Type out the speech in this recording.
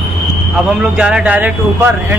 अब हम लोग जा रहे हैं डायरेक्ट ऊपर।